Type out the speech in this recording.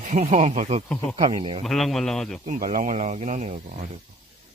평범한 버섯 촉감이네요. 말랑말랑하죠? 좀 말랑말랑하긴 하네요, 이거 아래가.